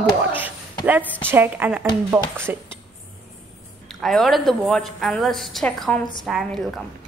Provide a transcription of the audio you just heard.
Watch. Let's check and unbox it. I ordered the watch and let's check how much time it'll come.